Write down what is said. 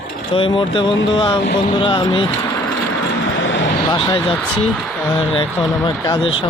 তো এই মুহূর্তে বন্ধুরা আমি বাসায় যাচ্ছি, আর এখন আমার কাজের।